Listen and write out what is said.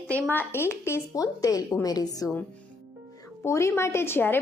તેમાં 1 ટીસ્પૂન તેલ ઉમેરીશું. પૂરી માટે જ્યારે